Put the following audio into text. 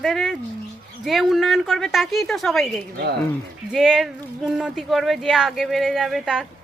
যে উন্নয়ন করবে তাকেই তো সবাই দেখবে, যে উন্নতি করবে, যে আগে বেড়ে যাবে। তা।